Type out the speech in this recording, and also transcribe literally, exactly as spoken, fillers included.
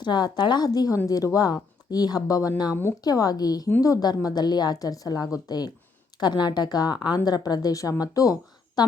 ತಳಹದಿ ಹೊಂದಿರುವ ಈ ಹಬ್ಬವನ್ನು ಮುಖ್ಯವಾಗಿ ಹಿಂದೂ ಧರ್ಮದಲ್ಲಿ ಆಚರಿಸಲಾಗುತ್ತೆ. ಕರ್ನಾಟಕ, ಆಂಧ್ರ ಪ್ರದೇಶ ಮತ್ತು.